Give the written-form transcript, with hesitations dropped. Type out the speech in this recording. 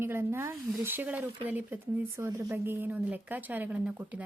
ಗಳನ್ನು ದೃಶ್ಯಗಳ ರೂಪದಲ್ಲಿ ಪ್ರತಿನಿಧಿಸೋದ್ರ ಬಗ್ಗೆ ಏನೋ ಒಂದು ಲೆಕ್ಕಾಚಾರಗಳನ್ನು ಕೊಟ್ಟಿದ್ದಾರೆ.